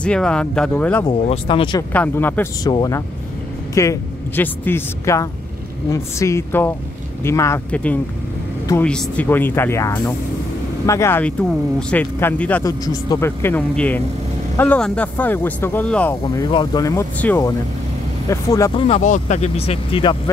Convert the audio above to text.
Azienda da dove lavoro stanno cercando una persona che gestisca un sito di marketing turistico in italiano. Magari tu sei il candidato giusto, perché non vieni? Allora andai a fare questo colloquio, mi ricordo l'emozione, e fu la prima volta che mi sentii davvero.